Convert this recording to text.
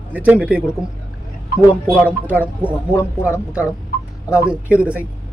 நிச்சயம் வெற்றியை கொடுக்கும். மூலம் பூராடம் உத்திராடம், மூலம் பூராடம் உத்திராடம், அதாவது கேது திசை.